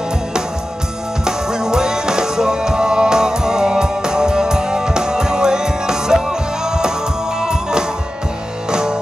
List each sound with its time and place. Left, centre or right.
1.2 s music: centre